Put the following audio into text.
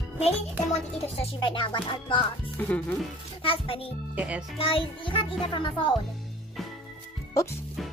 Maybe they want to eat a sushi right now, like our vlogs. That's funny. Yes. Guys, you can't eat it from a phone. Oops.